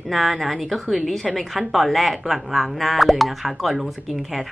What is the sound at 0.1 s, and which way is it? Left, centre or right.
A woman's voice, centre.